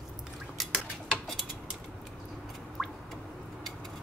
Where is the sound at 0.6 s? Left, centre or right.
Centre.